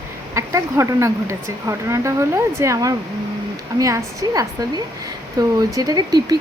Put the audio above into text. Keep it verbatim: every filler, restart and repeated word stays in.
একটা ঘটনা ঘটেছে। ঘটনাটা হলো যে আমার আমি আসছি রাস্তা দিয়ে, তো যেটাকে টিপি।